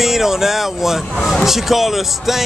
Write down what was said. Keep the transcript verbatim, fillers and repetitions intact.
On that one. She called her stank.